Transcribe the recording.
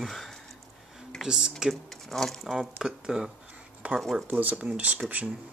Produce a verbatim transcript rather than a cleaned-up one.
Just skip, I'll, I'll put the part where it blows up in the description.